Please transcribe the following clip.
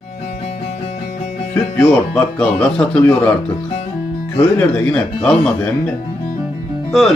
Süt yoğurt bakkalda satılıyor artık. Köylerde inek kalmadı emmi. Öyle.